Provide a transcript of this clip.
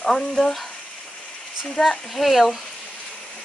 On the, see that hail?